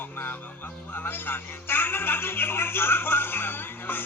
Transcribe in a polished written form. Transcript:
ออกมาแบบว่าอลังการเนี่ย ตามลำดับที่เอ็มนักที่หาความ แบบนี้ใช่ไหม